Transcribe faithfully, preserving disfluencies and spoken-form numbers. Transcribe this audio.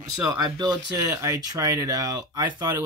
So I built it, I tried it out. I thought it